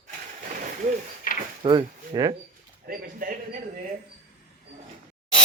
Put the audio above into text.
ఓయ్, ఏ?